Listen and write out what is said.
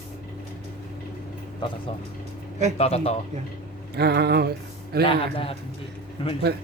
ต่อต่อต่อ เอ๊ะ ต่อต่อต่อ เดี๋ยว เอาอันนี้ ได้ครับได้ครับพี่